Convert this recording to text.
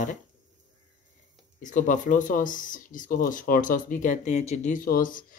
इसको buffalo sauce, जिसको hot sauce भी कहते हैं, चिल्ली सॉस।